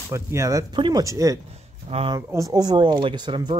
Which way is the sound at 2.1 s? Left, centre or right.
Centre.